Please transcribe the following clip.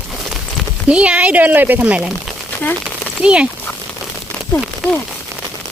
นี่ไงเดินเลยไปทำไมล่ะนี่ ฮะ นี่ไง